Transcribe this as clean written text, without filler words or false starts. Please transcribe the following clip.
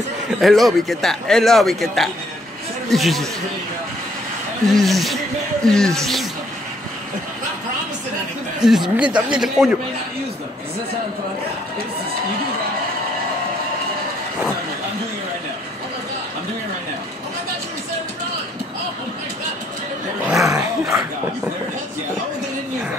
El lobby que está, el lobby que está. Mierda, mierda, coño. May not use them. Does that sound fun? You do that. I'm doing it right now. Oh my God. I'm doing it right now. Oh my God, you said it wrong. Oh my God. Oh my God. There it is. Yeah. Oh, they didn't use it.